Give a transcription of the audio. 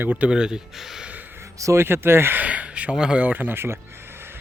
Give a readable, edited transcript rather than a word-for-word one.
ঘুরতে পেরেছি। সো এই ক্ষেত্রে সময় হয়ে ওঠে না আসলে।